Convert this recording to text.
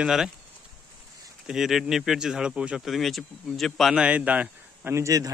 येणार आहे. तर हे रेड नेपियरचे झाडं पाहू शकता तुम्ही. याचे जे पानं आहेत आणि जे.